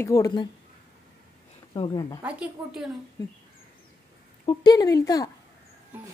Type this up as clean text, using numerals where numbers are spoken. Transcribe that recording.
കൊടുന്ന് നോക്കണ്ട. ബാക്കി കുട്ടിയാണ്. കുട്ടിയല്ലേ വലുതാ.